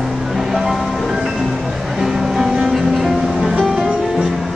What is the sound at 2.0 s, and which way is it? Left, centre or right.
Music, centre.